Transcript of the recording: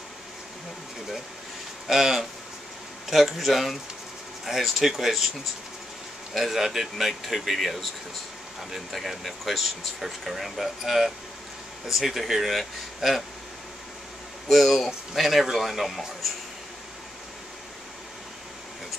Not too bad. Tucker's Zone has two questions, as I did make two videos because I didn't think I had enough questions first go around, but that's neither here nor there. Will man ever land on Mars? That's